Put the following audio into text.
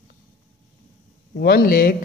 1 lakh.